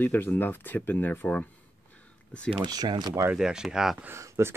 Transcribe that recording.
There's enough tip in there for them. Let's see how much strands of wire they actually have. Let's